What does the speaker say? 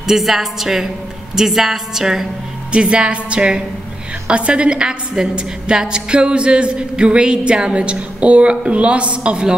Disaster, disaster, disaster. A sudden accident that causes great damage or loss of